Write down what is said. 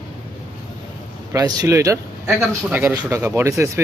Price ছিল এটার 1100 টাকা। 1100 টাকা। Body size.